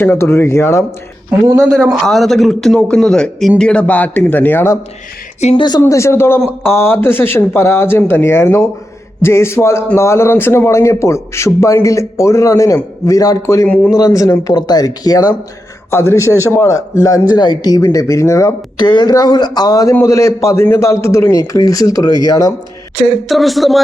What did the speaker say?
തുടരുകയാണ്. മൂന്നാം ദിനം ആരാധകർ ഉറ്റുനോക്കുന്നത് ഇന്ത്യയുടെ ബാറ്റിംഗ് തന്നെയാണ്. ഇന്ത്യയെ സംബന്ധിച്ചിടത്തോളം ആദ്യ സെഷൻ പരാജയം തന്നെയായിരുന്നു. ജയ്സ്വാൾ 4 റൺസിന് മടങ്ങിയപ്പോൾ ശുഭ്മാൻ ഗിൽ 1 റണ്ണിനും വിരാട് കോഹ്ലി 3 റൺസിനും പുറത്തായിരിക്കുകയാണ്. അതിനുശേഷമാണ് ലഞ്ചിനായി ടീമിന്റെ പിരിഞ്ഞത്. KL Rahul ആദ്യം മുതലേ പതിഞ്ഞ താളത്തിൽ തുടങ്ങി ക്രീസിൽ തുടരുകയാണ്. ചരിത്രപ്രസിദ്ധമായ.